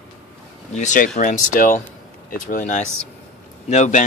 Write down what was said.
U-shaped rim still. It's really nice. No bend.